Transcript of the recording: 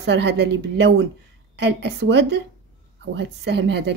هذا اللي باللون الأسود أو هذا السهم هذا.